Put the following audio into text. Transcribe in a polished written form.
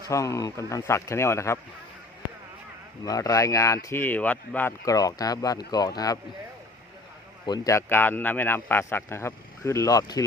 ช่องกำนันศักดิ์ Channel นะครับ มารายงานที่วัดบ้านกรอกนะครับ บ้านกรอกนะครับ ผลจากการน้ำแม่น้ำป่าสักนะครับ ขึ้นรอบที่